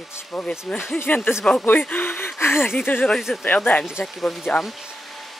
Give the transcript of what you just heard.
Powiedzmy, święty spokój. Jak niektórzy rodzice tutaj oddałem dzieciaki, bo widziałam.